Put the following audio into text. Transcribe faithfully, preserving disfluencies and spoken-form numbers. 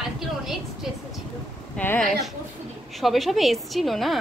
আজকের অনেক স্ট্রেস ছিল। হ্যাঁ, সবে সবে এসছিল না।